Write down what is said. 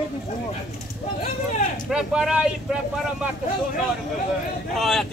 Prepara aí, prepara a marca sonora, meu velho. Olha.